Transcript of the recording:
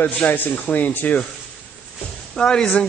It's nice and clean too. Body's in